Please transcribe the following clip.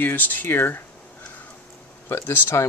Used here, but this time